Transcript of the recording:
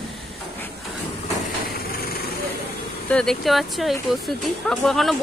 তো দেখতে পাচ্ছ এই প্রস্তুতি, কাকু এখনো।